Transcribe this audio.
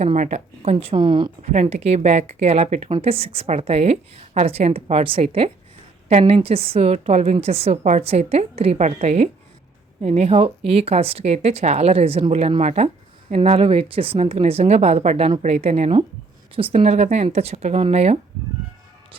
అనమాట. కొంచెం ఫ్రంట్కి బ్యాక్కి అలా పెట్టుకుంటే 6 పడతాయి అరచేంత పార్ట్స్ అయితే. 10 inches 12 inches parts అయితే 3 పడతాయి. ఎనీహౌ ఈ కాస్ట్కి అయితే చాలా రీజనబుల్ అనమాట. ఇన్నాళ్ళు వెయిట్ చేసినందుకు నిజంగా బాధపడ్డాను. ఇప్పుడైతే నేను చూస్తున్నారు కదా ఎంత చక్కగా ఉన్నాయో.